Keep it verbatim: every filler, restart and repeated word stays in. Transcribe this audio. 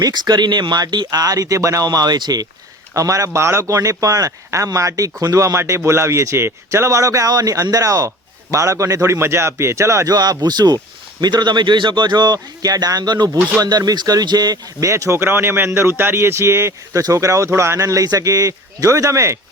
Mix કરીને માટી આ રીતે બનાવવામાં આવે છે. અમારા બાળકોને પણ આ માટી ખૂંદવા માટે બોલાવીએ છીએ. ચલો બાળકો, આવો ની- અંદર આવો, બાળકોને થોડી મજા આપીએ. ચલો, જો આ ભૂસું મિત્રો, તમે જોઈ શકો છો કે આ ડાંગરનું ભૂસું અંદર મિક્સ કર્યું છે. બે છોકરાઓને અમે અંદર ઉતારીએ છીએ તો છોકરાઓ થોડો આનંદ લઈ શકે. જોયું તમે?